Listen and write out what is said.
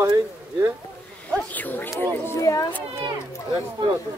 Є? Як співати?